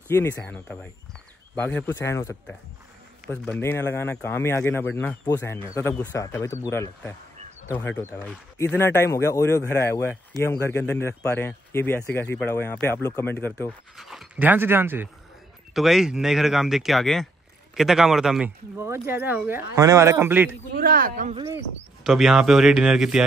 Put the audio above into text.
ये नहीं सहन होता भाई। बाकी सब कुछ सहन हो सकता है, बस बंदे ही ना लगाना, काम ही आगे ना बढ़ना, वो सहन नहीं होता। तब गुस्सा आता है भाई, तब बुरा लगता है, तब हर्ट होता है भाई। इतना टाइम हो गया ओरियो घर आया हुआ है, ये हम घर के अंदर नहीं रख पा रहे हैं, ये भी ऐसे कैसे ही पड़ा हुआ है यहाँ पे। आप लोग कमेंट करते हो, ध्यान से ध्यान से। तो भाई नए घर काम देख के आ गए हैं। कितना काम हो रहा था अम्मी? बहुत ज्यादा हो गया। होने वाला है कंप्लीट? पूरा कंप्लीट। तो अब यहाँ पे हो रही है डिनर की तैयारी।